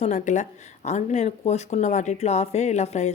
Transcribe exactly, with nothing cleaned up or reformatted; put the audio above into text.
నాకు ఇలా అంటే నేను కోసుకున్న వాటిలో హాఫే ఇలా ఫ్రై.